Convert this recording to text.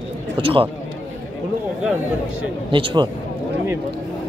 Qo'chqor. Buni olgan bir kishi. Nechi pul? Bilmayman.